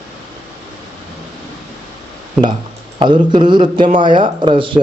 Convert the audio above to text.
ഉണ്ടാ, അതൊരു കൃത്യമായ